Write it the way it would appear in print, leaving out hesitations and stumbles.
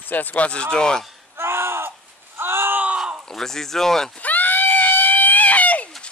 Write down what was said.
Sasquatch is doing? What is he doing? Pain!